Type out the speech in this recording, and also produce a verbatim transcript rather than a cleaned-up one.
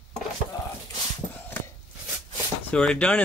So what I've done